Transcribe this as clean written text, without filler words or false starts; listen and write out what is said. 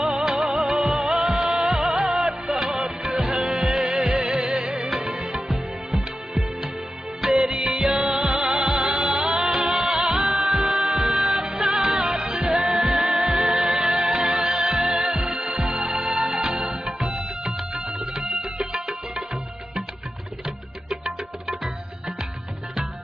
साथ है। तेरी याद साथ है।